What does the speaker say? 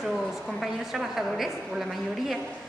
Los compañeros trabajadores, o la mayoría,